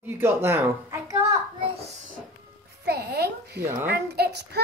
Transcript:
You got now? I got this thing. Yeah. And it's